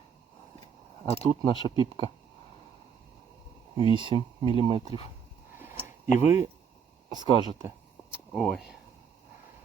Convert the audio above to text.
А тут наша піпка 8 мм. І ви скажете: ой,